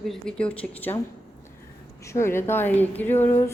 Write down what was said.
Bir video çekeceğim. Şöyle daireye giriyoruz.